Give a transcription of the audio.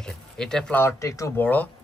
এটা ফ্লাওয়ারটা একটু বড়।